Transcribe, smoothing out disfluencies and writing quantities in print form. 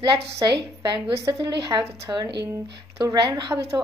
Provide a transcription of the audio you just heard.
Let's say, Van will certainly have to turn in to General Hospital.